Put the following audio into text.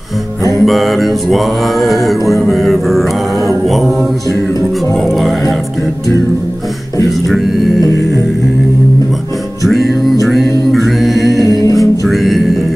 And that is why whenever I want you, all I have to do is dream. Dream, dream, dream, dream.